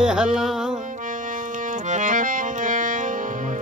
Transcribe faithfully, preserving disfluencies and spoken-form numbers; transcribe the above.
हलां।